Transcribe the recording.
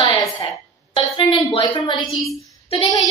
जायज़ है। Girlfriend and boyfriend वाली चीज तो देखो।